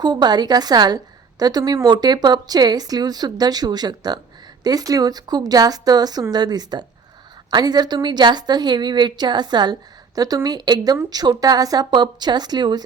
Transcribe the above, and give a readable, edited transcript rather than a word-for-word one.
खूप बारीक असाल तर तुम्ही मोठे पफचे स्लीव्जसुद्धा शिवू शकता. ते स्लीव्ज खूप जास्त सुंदर दिसतात. आणि जर तुम्ही जास्त हेवी वेटच्या असाल तर तुम्ही एकदम छोटा असा पफच्या स्लीव्ज.